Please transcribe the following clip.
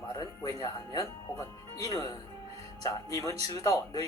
말은 왜냐하면 혹은 이는. 자, 你们知道 너희.